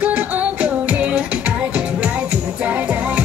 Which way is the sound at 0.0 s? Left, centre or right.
Centre.